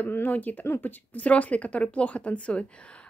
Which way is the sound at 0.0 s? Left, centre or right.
Left.